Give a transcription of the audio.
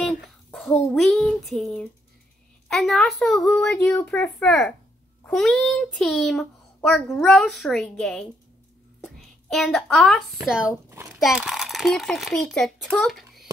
Queen Team. And also, who would you prefer? Queen Team or Grossery Gang? And also, that Patrick Pizza took.